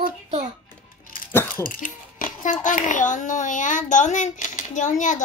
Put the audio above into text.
잠깐만, 연호야. 너는 연호야.